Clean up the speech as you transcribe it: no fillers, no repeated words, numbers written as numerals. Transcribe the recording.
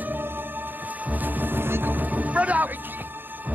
Brother.